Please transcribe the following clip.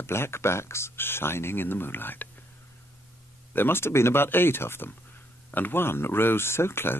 Black backs shining in the moonlight. There must have been about 8 of them, and one rose so close.